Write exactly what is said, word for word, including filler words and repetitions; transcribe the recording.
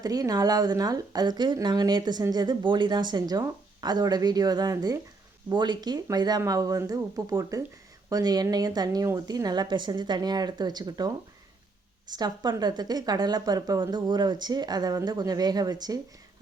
Three நாலாவது நாள். அதுக்கு நாங்கள் நேற்று செஞ்சது போலி தான் செஞ்சோம். அதோட வீடியோ தான் இது. போலிக்கு மைதா மாவு வந்து உப்பு போட்டு கொஞ்சம் எண்ணெயும் தண்ணியும் ஊற்றி நல்லா பிசைஞ்சு தனியாக எடுத்து வச்சுக்கிட்டோம். ஸ்டஃப் பண்ணுறதுக்கு கடலை பருப்பை வந்து ஊற வச்சு அதை வந்து கொஞ்சம் வேக வச்சு.